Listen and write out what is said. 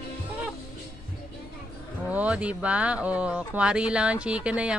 Oh, di ba? Oh, kunwari lang ang chicken na yan.